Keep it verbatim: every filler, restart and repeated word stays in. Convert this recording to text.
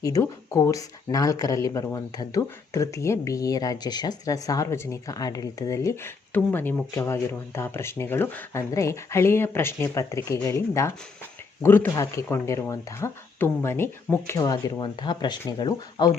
ಇದು ಕೋರ್ಸ್ ನಾಲ್ಕರಲ್ಲಿ ಬರುವಂಥದ್ದು. ತೃತೀಯ ಬಿ ಎ ರಾಜ್ಯಶಾಸ್ತ್ರ ಸಾರ್ವಜನಿಕ ಆಡಳಿತದಲ್ಲಿ ತುಂಬಾ ಮುಖ್ಯವಾಗಿರುವಂತಹ ಪ್ರಶ್ನೆಗಳು. ಅಂದರೆ ಹಳೆಯ ಪ್ರಶ್ನೆ ಪತ್ರಿಕೆಗಳಿಂದ ಗುರುತು ಹಾಕಿಕೊಂಡಿರುವಂತಹ ತುಂಬಾ ಮುಖ್ಯವಾಗಿರುವಂತಹ ಪ್ರಶ್ನೆಗಳು. ಅವು.